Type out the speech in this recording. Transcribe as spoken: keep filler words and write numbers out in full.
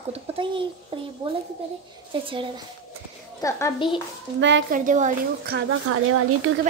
आपको तो पता ही है, पर ये बोला कि मैंने चढ़ा था। तो अभी मैं करने वाली हूँ, खाना खाने वाली हूँ, क्योंकि मैं।